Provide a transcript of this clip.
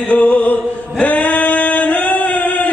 Banner.